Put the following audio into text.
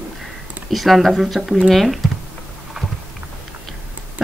Islanda wrzucę później.